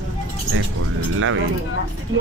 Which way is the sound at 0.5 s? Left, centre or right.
Right.